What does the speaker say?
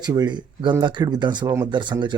वेळी गंगाखेड विधानसभा मतदारसंघाचे.